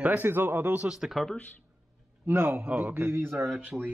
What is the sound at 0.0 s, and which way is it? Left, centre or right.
Speech, right.